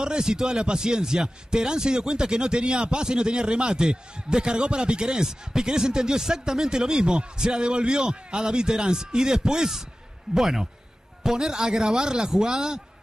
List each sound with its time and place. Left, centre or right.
0.0 s speech: right